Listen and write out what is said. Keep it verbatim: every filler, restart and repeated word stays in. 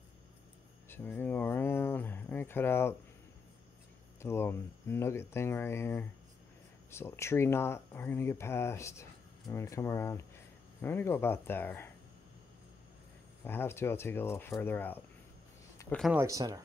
So we're gonna go around, we're gonna cut out the little nugget thing right here. This little tree knot we're gonna get past. I'm gonna come around. I'm gonna go about there. If I have to, I'll take it a little further out. But kinda like center.